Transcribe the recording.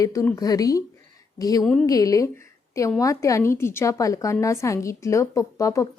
घरी घेऊन गेले तेव्हा त्यांनी तिच्या पालकांना सांगितलं, पप्पा पप्पा.